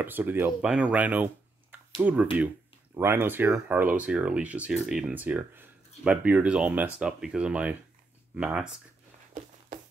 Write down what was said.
Episode of the Albino Rhino Food Review. Rhino's here, Harlow's here, Alicia's here, Aiden's here. My beard is all messed up because of my mask.